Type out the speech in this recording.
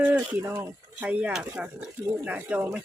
อพี่น้องใครอยากค่ะบุหน้าจอมา